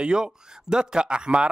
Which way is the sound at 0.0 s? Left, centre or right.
Centre.